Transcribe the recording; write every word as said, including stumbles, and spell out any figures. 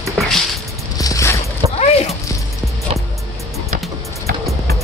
Damn!